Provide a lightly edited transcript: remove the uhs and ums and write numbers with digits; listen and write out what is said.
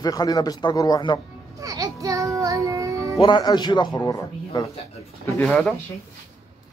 خلينا باش نطلقوا رواحنا. وراه اجي الآخر، وراه تدي هذا.